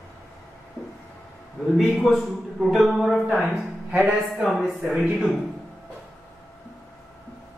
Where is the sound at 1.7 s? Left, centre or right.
Centre.